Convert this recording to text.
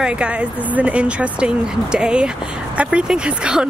Alright guys, this is an interesting day. Everything has gone